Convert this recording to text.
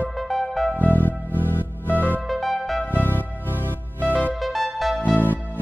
(no speech)